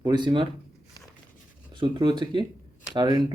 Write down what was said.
পরিসীমার সূত্র হচ্ছে কি? 4 ইন্টু।